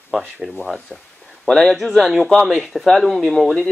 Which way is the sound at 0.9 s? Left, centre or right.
Centre.